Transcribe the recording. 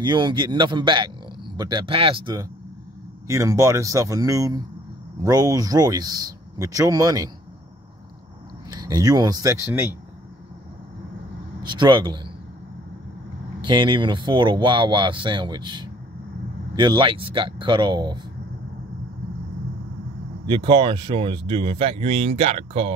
You don't get nothing back. But that pastor, he done bought himself a new Rolls Royce with your money. And you on Section 8, struggling. Can't even afford a Wawa sandwich. Your lights got cut off. Your car insurance due. In fact, you ain't got a car.